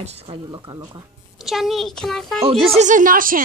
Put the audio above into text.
I just call you Loca Loca. Johnny, can I find you? Oh, this is a not.